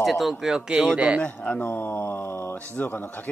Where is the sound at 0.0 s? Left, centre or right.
Centre.